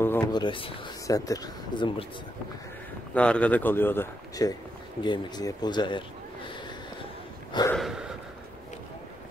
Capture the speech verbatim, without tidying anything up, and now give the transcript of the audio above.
Congress Center zımbırtısı. Narga'da kalıyor da şey, G M X'in yapılacağı yer.